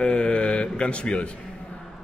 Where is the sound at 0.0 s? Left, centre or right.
Left.